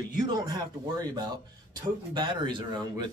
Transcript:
You don't have to worry about toting batteries around with